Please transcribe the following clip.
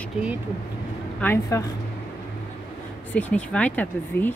Steht und einfach sich nicht weiter bewegt.